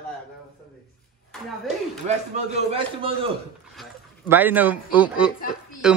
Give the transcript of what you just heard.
Vai, agora é a nossa vez. Minha vez? O mestre mandou, o mestre mandou. Vai não, o